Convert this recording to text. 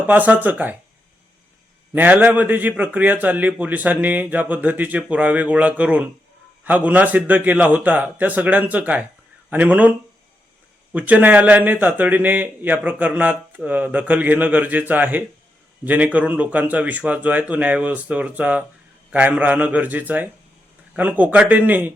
तपासाचं काय? न्यायालयामध्ये जी प्रक्रिया चालली, पोलिसांनी ज्या पद्धतीचे पुरावे गोळा करून हा गुन्हा सिद्ध केला होता, त्या सगळ्यांचं काय? आणि म्हणून उच्च न्यायालयाने तातडीने या प्रकरणात दखल घेणं गरजेचं आहे, जेणेकरून लोकांचा विश्वास जो आहे तो न्यायव्यवस्थेवरचा कायम राहणं गरजेचं आहे. कारण कोकाटेंनी